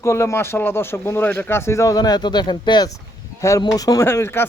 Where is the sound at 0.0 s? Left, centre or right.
Left.